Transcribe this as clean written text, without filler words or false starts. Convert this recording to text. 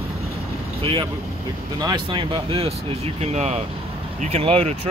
So yeah, but the nice thing about this is you can load a truck.